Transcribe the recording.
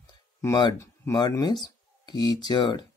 Mud, mud means कीचड़।